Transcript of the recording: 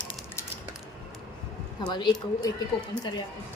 थांबा, एक एक एक ओपन करूया आपण.